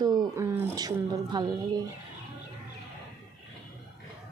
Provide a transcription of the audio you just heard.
তো সুন্দর, ভালো লাগে।